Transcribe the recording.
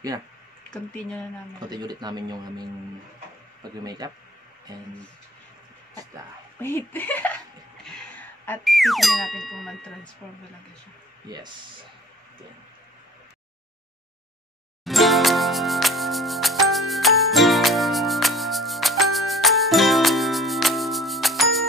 Yun na. Continue na namin. Continue ulit namin yung aming pag-makeup. And basta. Wait. At titingnan natin kung nag-transform talaga siya. Yes. Okay.